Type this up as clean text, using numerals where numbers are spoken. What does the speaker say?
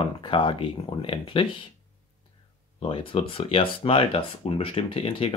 K gegen unendlich. So, jetzt wird zuerst mal das unbestimmte Integral.